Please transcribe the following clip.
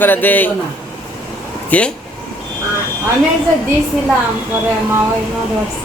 করে দেই। কে? আমি যে দিছিলাম পরে মা ওই মা ধরছে।